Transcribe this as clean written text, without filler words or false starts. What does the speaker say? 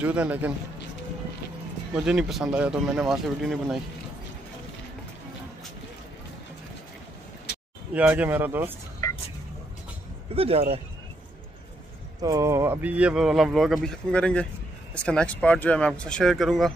मौजूद हैं, लेकिन मुझे नहीं पसंद आया तो मैंने वहाँ से वीडियो नहीं बनाई। ये आ गया मेरा दोस्त, किधर जा रहा है? तो अभी ये वाला व्लॉग अभी ख़त्म करेंगे, इसका नेक्स्ट पार्ट जो है मैं आपके साथ शेयर करूँगा।